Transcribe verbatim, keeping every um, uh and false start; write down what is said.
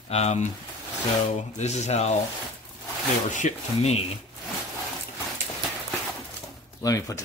Um, so this is how they were shipped to me. Let me put this.